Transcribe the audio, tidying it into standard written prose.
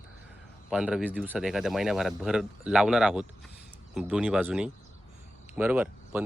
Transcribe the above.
15-20 दिवसात, एखाद्या महिन्याभरात भर लावणार आहोत दोन्ही बाजूनी, बरोबर. पण.